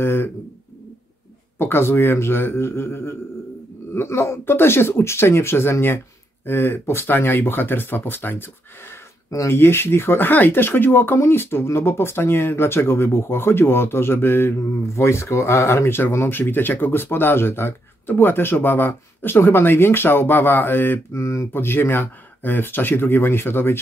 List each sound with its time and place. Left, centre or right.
0.0 s a sound: left
1.6 s speech: left
15.0 s speech: left
21.1 s mantra: left
21.5 s speech: left